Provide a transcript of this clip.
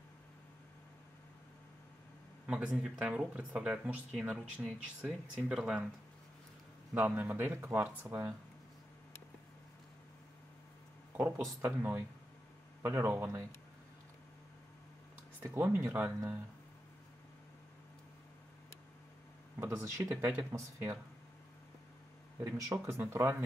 Магазин VIPTime.ru представляет мужские наручные часы Timberland. Данная модель кварцевая. Корпус стальной, полированный. Стекло минеральное. Водозащита 5 атмосфер. Ремешок из натуральной.